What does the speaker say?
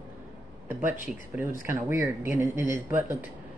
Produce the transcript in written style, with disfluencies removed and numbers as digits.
The butt cheeks, but it was just kind of weird. And his butt looked.